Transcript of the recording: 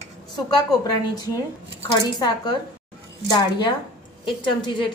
સૂકા કોપરાની છીણ, ખડી સાકર, દાળિયા, 1 ચમચી જેટલી.